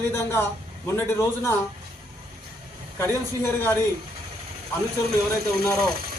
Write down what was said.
అదేవిధంగా మొన్నటి రోజున కడియం శ్రీహరి గారి అనుచరులు ఎవరైతే ఉన్నారో